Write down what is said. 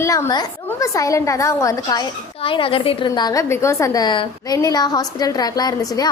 இல்லாம ரொம்ப சைலண்டா தான் அவங்க வந்து காய் நகர்த்திட்டு இருந்தாங்க. Because அந்த வெண்ணிலா ஹாஸ்பிட்டல் ட்ராக்லாம் இருந்துச்சு இல்லையா?